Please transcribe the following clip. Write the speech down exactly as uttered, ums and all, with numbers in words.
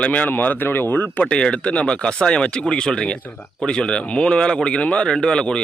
பழமையான மரத்தினுடைய உள்பட்டையை எடுத்து நம்ம கஷாயம் வச்சு குடிக்க சொல்கிறீங்க. சொல்கிறேன். குடிக்க சொல்கிறேன். மூணு வேளை குடிக்கணுமா, ரெண்டு வேளை குடி?